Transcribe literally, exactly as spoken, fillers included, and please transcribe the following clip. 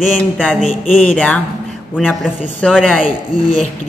De E R A, una profesora y escritora.